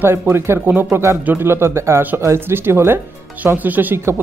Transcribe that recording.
পরীক্ষার কোনো প্রকার জটিলতা সৃষ্টি হলে সংশ্লিষ্ট শিক্ষা।